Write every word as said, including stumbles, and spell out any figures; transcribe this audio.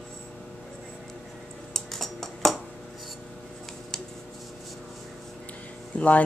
Line.